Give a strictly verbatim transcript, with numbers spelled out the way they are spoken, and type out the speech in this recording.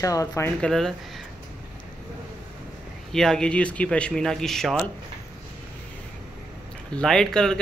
और fine colour है। ये आ गई जी उसकी पश्मीना की shawl, light colour.